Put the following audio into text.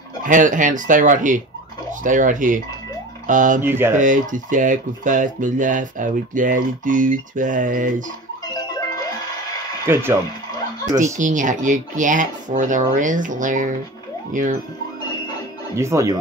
Hand, stay right here. Stay right here. I'm You get it. prepared to sacrifice my life. I would gladly do it twice. Good job. Sticking out your gat for the Rizzler. You thought you were.